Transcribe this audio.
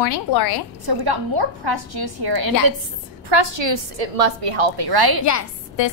Morning Glory. So we got more pressed juice here, and if it's pressed juice, it must be healthy, right? Yes. This